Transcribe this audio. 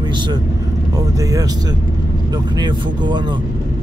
Mi se ovde jeste dok nije fugovano.